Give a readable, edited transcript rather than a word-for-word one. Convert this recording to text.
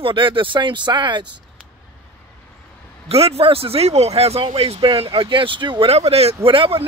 They're the same sides. Good versus evil has always been against you. Whatever